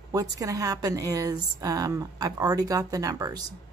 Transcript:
What's going to happen is I've already got the numbers.